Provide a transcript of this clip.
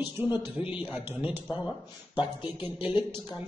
Which do not really donate power, but they can electrically.